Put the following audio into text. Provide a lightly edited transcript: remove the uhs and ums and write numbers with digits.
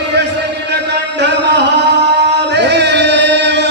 Shri Neelkanth Mahadev.